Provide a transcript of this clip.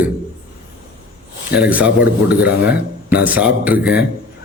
எனக்கு சாப்பாடு போட்டுக்கிறாங்க, நான் சாப்பிட்ருக்கேன்.